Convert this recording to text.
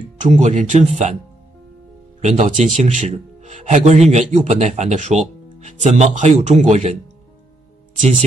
中国人真烦。”轮到金星时，海关人员又不耐烦地说：“怎么还有中国人？”金星。